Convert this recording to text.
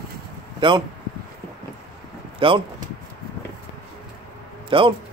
Down. Down. Down.